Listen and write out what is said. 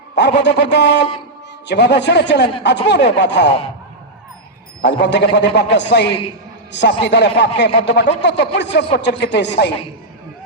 পার্বতীপুর দল যেভাবে ছেড়েছিলেন আজমলের বাধা। আজমল থেকে প্রতিপক্ষের সাইদ সাপনি দলের পক্ষে মধ্যমাঠে অত্যন্ত পরিশ্রম করছেন কিন্তু এই সাইদ।